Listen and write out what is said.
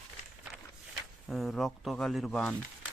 রক্তকালীর বান।